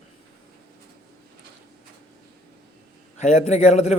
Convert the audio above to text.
ഹയാത്തിന് കേരളത്തിൽ.